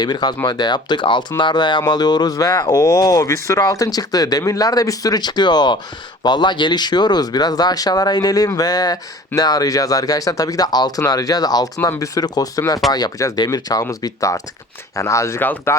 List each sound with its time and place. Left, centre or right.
0.0 s speech: left
3.6 s speech: left
11.0 s speech: left
11.8 s speech: left
12.1 s speech: left
15.4 s speech: left